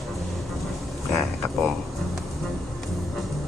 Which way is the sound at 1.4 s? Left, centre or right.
Left.